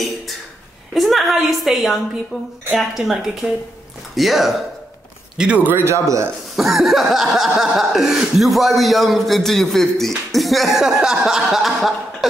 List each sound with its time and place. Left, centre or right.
0.9 s speech: centre
5.4 s a man's voice: right
6.5 s speech: centre